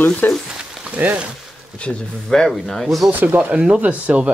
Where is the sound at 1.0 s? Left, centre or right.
Right.